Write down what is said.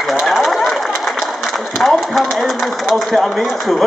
Ja. Und kaum kam Elvis aus der Armee zurück,